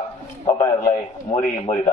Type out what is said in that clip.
तपाईहरुलाई मुरी मुरी।